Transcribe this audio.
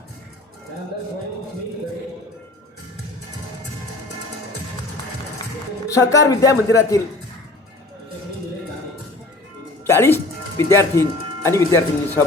सहकार विद्या मंदिरातील 40 विद्यार्थी आणि विद्यार्थिनींनी.